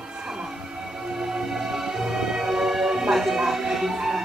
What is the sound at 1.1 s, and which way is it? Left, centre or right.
Music, centre.